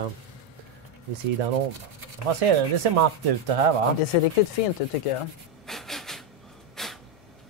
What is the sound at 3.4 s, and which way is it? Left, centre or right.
Speech, right.